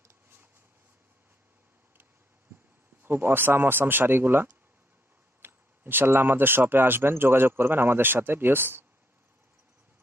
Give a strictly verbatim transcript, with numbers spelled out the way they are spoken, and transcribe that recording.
খুব awesome awesome শাড়িগুলা। ইনশাল্লাহ আমাদের শপে আসবেন, যোগাযোগ করবেন আমাদের সাথে ভিউয়ার্স।